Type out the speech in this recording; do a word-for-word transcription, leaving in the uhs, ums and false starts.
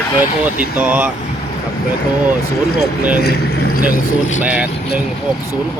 เบอร์โทรติดต่อครับเบอร์โทร ศูนย์ หก หนึ่ง หนึ่ง ศูนย์ แปด หนึ่ง หก ศูนย์